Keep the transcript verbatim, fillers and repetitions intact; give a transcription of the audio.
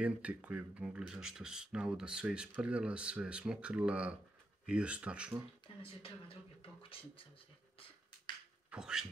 Klijenti koji bi mogli, zašto je navodno sve isprljala, sve je smokrila i jes tačno. Danas joj treba druge pokućnice uzeti. Pokućnice.